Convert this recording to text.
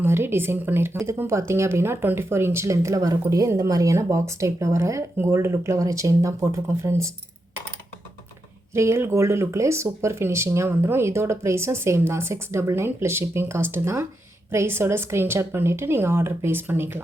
மாதிரி டிசைன் பண்ணியிருக்காங்க. இதுக்கும் பார்த்தீங்க அப்படின்னா 24 இன்ச் லென்த்தில் வரக்கூடிய இந்த மாதிரியான பாக்ஸ் டைப்பில் வர கோல்டு லுக்கில் வர செயின் தான் போட்டிருக்கோம் friends. Real gold லுக்கிலே super ஃபினிஷிங்காக வந்துடும். இதோட ப்ரைஸும் சேம் தான், 699 plus shipping cost தான். ப்ரைஸோட ஸ்க்ரீன்ஷாட் பண்ணிவிட்டு நீங்கள் ஆர்டர் ப்ளேஸ் பண்ணிக்கலாம்.